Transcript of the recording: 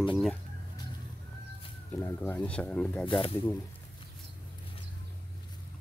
Niya. Ginagawa niya sa nagagarden yun.